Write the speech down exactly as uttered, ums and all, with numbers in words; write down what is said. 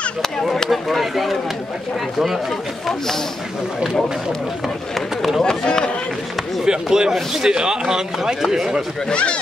Fair play when state of that hand.